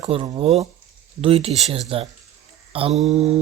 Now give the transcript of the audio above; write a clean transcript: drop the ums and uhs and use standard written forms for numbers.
করব দুইটি সেজদা।